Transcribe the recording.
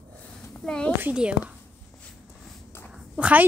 Nee. Op video. Wat ga je